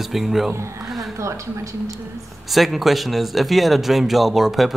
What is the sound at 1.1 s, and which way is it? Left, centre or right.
Speech, right.